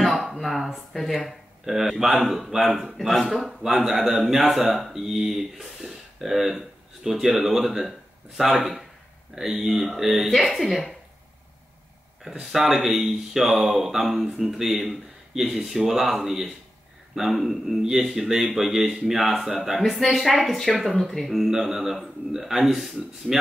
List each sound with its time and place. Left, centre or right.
0.0 s a man's voice: centre
4.9 s a man's voice: centre
12.3 s a man's voice: centre